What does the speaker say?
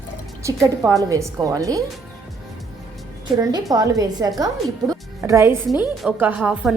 చిక్కటి పాలు వేసుకోవాలి. చూడండి, పాలు వేసాక ఇప్పుడు రైస్ని ఒక హాఫ్ అన్